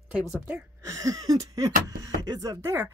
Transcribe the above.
Table's up there. It's up there.